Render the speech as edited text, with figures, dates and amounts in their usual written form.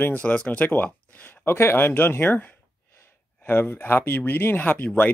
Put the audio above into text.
So that's going to take a while. Okay, I'm done here. Have happy reading, happy writing.